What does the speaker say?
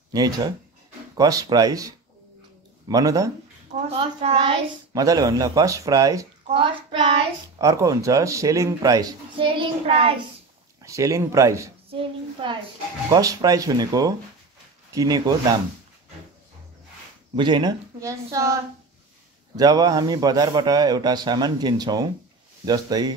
यही छ cost price. भन्नु त। Cost price. मजाले भन्नु ल, cost price. Cost price. अर्को हुन्छ selling price. Selling price. Selling price. Selling price. Cost price भनेको किनेको दाम, बुझ्यो होइन? Yes, sir. जब हामी बजारबाट एउटा सामान किन्छौँ, जस्तै।